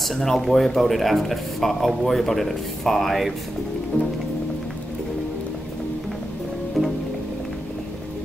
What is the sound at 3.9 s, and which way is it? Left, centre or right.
Music, left.